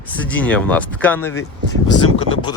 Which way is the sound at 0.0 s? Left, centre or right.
Centre.